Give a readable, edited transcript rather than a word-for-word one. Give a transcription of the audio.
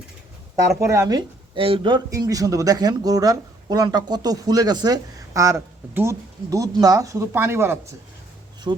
তারপরে আমি এইটার ইঞ্জেকশন দেবো। দেখেন গরুটার ওলানটা কত ফুলে গেছে, আর দুধ না শুধু পানি বাড়াচ্ছে। শুধু।